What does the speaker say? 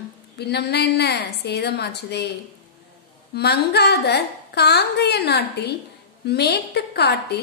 விண்ணம்னா என்ன? சேதமாச்சுதே. மங்காத காங்கய நாட்டில் மேட்டுக்காட்டில்.